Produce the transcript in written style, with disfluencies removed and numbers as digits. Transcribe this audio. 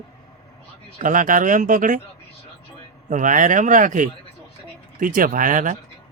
કલાકારો એમ પકડે, વાયર એમ રાખે. પીછે ભાડ્યા હતા.